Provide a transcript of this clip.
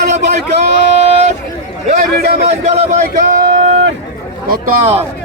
পাইকার, এই রিডা মাছ গেল পাইকার। কত?